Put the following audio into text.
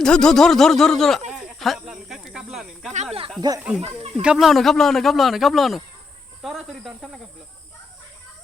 ধর ধর ধর ধর ধর। গাবলা আনো, গাবলা আনো, গাবলা আনো, গাবলা আনো। তাড়াতাড়ি দানটা না গাবলা।